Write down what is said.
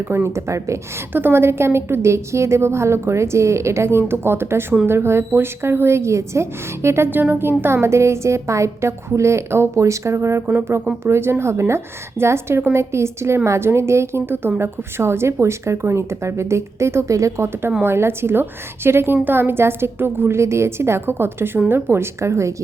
করে নিতে পারবে। তো তোমাদেরকে আমি একটু দেখিয়ে দেবো ভালো করে যে এটা কিন্তু কতটা সুন্দরভাবে পরিষ্কার হয়ে গিয়েছে। এটার জন্য কিন্তু আমাদের এই যে পাইপটা খুলে ও পরিষ্কার করার কোনো রকম প্রয়োজন হবে না, জাস্ট এরকম একটি স্টিলের মাজনি দিয়েই কিন্তু তোমরা খুব সহজেই পরিষ্কার করে নিতে পারবে। দেখতেই তো পেলে কতটা ময়লা ছিল, সেটা কিন্তু আমি জাস্ট একটু ঘুরলে দিয়েছি, দেখো কতটা সুন্দর পরিষ্কার হয়ে গিয়েছে।